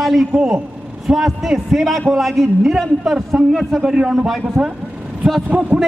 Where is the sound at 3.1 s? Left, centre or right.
Centre.